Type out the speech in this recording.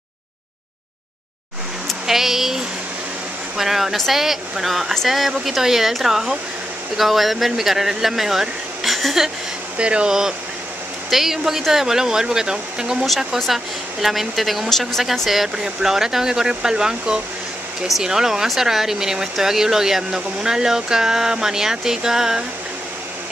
Hey, bueno, no sé, bueno, hace poquito llegué del trabajo y como pueden ver, mi cara es la mejor. Pero estoy un poquito de mal humor porque tengo muchas cosas en la mente, tengo muchas cosas que hacer. Por ejemplo, ahora tengo que correr para el banco, que si no lo van a cerrar. Y miren, me estoy aquí blogueando como una loca, maniática.